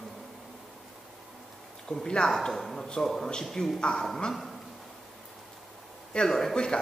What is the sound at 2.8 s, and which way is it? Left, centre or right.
Speech, left.